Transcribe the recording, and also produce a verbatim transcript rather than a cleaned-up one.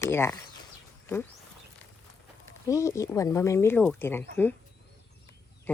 ติล่ะ หึ นี่อีอ้วนบ่แม่นมีลูกตินั่นหึ